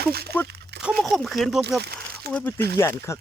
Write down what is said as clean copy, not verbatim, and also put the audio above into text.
เขามาข่มขืนผมครับ โอ้ย เป็นตาย้านคัก